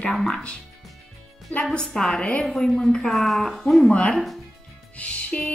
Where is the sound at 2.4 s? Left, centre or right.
Centre.